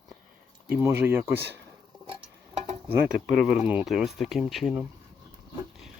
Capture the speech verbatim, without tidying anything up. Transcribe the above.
І може якось, знаєте, перевернути ось таким чином.